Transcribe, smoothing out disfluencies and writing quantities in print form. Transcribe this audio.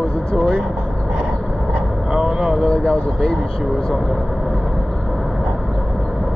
Was a toy. I don't know. It looked like that was a baby shoe or something.